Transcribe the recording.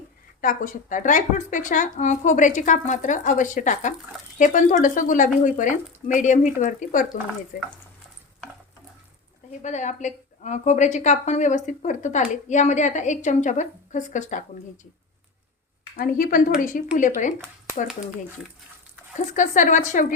टाकू शकता. ड्रायफ्रूट्सपेक्षा खोबऱ्याचे काप मात्र अवश्य टाका. हे पण थोडंसं गुलाबी होईपर्यंत मीडियम हीटवरती परतून घ्यायचं आहे. हे बघा, आपले खोबऱ्याचे काप पण व्यवस्थित परतत आलेत. यामध्ये आता एक चमचाभर खसखस टाकून घ्यायची आणि ही पण थोडीशी फुलेपर्यंत परतून घ्यायची. खसखस सर्वात शेवटी.